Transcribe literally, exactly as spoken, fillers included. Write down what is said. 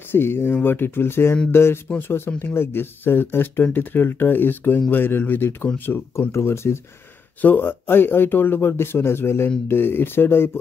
See uh, what it will say, and the response was something like this: S twenty-three Ultra is going viral with its controversies. So I, I told about this one as well, and uh, it said I